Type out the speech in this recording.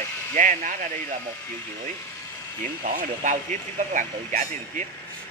Giá em nó ra đi là 1,5 triệu, chuyển khoản là được bao ship, ship các bạn tự trả tiền ship.